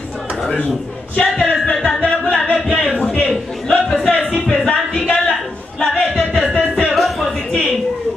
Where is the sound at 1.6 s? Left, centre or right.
Centre.